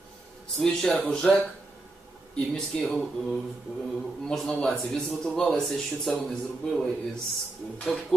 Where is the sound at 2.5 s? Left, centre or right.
Centre.